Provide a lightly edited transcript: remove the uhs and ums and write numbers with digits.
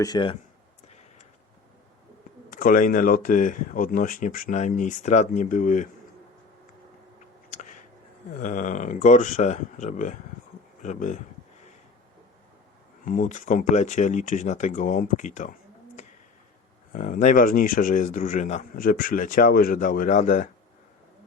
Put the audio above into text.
Się kolejne loty odnośnie przynajmniej strat nie były gorsze, żeby móc w komplecie liczyć na te gołąbki, to najważniejsze, że jest drużyna, że przyleciały, że dały radę.